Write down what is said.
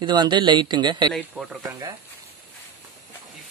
இது வந்து லைட்டுங்க, லைட் போட்டிருக்காங்க.